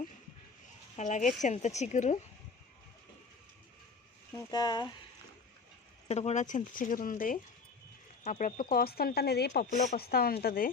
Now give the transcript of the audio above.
అలాగే చింత చిగురు, ఇంకా ఇక్కడ కూడా చింత చిగురు ఉంది. అప్పుడప్పుడు కోస్తుంటాను, ఇది పప్పులోకి వస్తూ ఉంటుంది.